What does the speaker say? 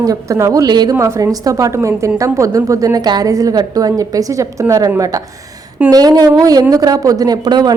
చెప్తున్నావు, లేదు మా ఫ్రెండ్స్తో పాటు మేము తింటాం, పొద్దున్న పొద్దున్న క్యారేజీలు కట్టు అని చెప్పేసి చెప్తున్నారనమాట. నేనేమో ఎందుకురా పొద్దున ఎప్పుడో.